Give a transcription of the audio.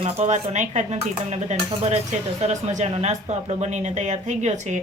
એમાં પૌવા તો નાખ્યા જ નથી, તમને બધાને ખબર જ છે. તો સરસ મજાનો નાસ્તો આપણો બનીને તૈયાર થઈ ગયો છે.